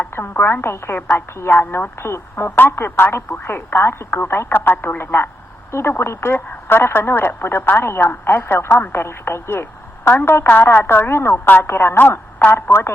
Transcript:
மற்றும் குழந்தைகள் பற்றிய 130 படைப்புகள் காட்சிக்கு வைக்கப்பட்டுள்ளன. இது குறித்து வரவனூர் புதுப்பாளையம் SFM தெரிவிக்கையில், பண்டைக்கால தொழில்நுட்ப திறனும் தற்போதைய